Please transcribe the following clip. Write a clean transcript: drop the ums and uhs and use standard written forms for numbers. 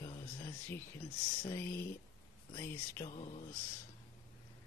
Because as you can see, these doors.